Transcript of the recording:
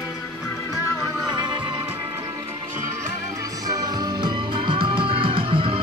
Now I know she left me so.